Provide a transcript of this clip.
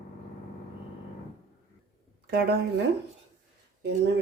கடாயில் எண்ணெய்.